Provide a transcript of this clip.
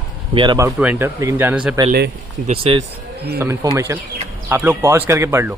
We are about to enter, लेकिन जाने से पहले this is some information, आप लोग पॉज करके पढ़ लो।